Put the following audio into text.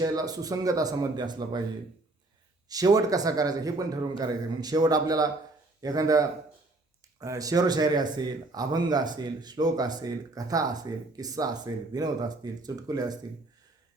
विषयाला सुसंगत असा मध्य असला पाहिजे. शेवट कसा करायचा हे पण ठरवून करायचं. मग शेवट आपल्याला एखादा शेरोशायरी असेल, अभंग असेल, श्लोक असेल, कथा असेल, किस्सा असेल, विनोद असतील, चुटकुले असतील.